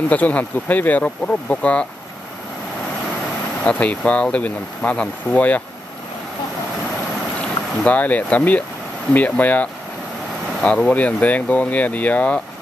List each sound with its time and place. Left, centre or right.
0.1 s speech: centre
3.6 s speech: centre
7.8 s speech: left